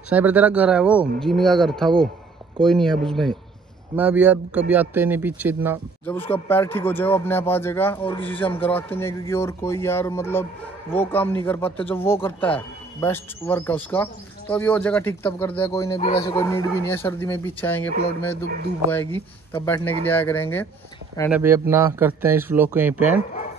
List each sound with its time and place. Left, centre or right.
0.1 s speech: centre
6.0 s a man's voice: centre
8.3 s a man's voice: centre
16.0 s a man's voice: centre
16.3 s a man's voice: centre
18.9 s a man's voice: centre
21.3 s speech: centre